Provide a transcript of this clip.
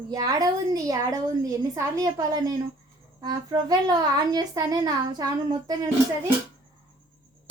యాడ ఉంది, యాడ ఉంది, ఎన్నిసార్లు చెప్పాలా నేను? ప్రొఫైల్ ఆన్ చేస్తానే నా ఛానల్ మొత్తం కనిపిస్తుంది.